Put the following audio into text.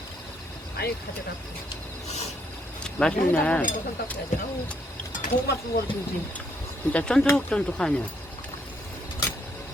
아예 가져가. 맛있네. 고구마 쑥으로 주지. 진짜 쫀득쫀득하네.